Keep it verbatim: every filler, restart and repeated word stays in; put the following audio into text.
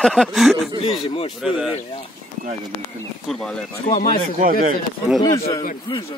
Bliže moraš, ful, ja. Kurva lepa. Ko malo se Ko zdaj? Bliže, bliže.